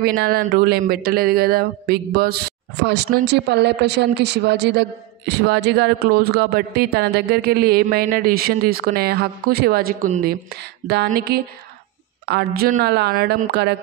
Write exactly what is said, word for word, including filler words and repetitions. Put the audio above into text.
వినాలని రూల్ ఏం పెట్టలేదు కదా big boss. First నుంచి పల్లవి ప్రశాంత్కి శివాజీ దగ్ శివాజీ గారు క్లోజ్ కాబట్టి తన దగ్గరికి వెళ్ళి ఏమైనా డిసిషన్ తీసుకునే హక్కు శివాజీకి ఉంది. దానికి అర్జున్ అలా అనడం కరెక్ట్.